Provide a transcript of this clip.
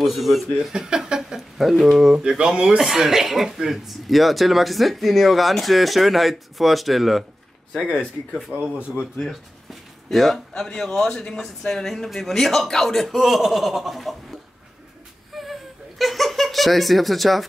So gut riecht. Hallo. Ja, komm raus. Auf jetzt. Ja, Cello, magst du jetzt nicht deine orange Schönheit vorstellen? Sag ja, es gibt keine Frau, die so gut riecht. Ja, aber die Orange, die muss jetzt leider dahinter bleiben. Und ich hab Gaude. Scheiße, ich hab's nicht scharf.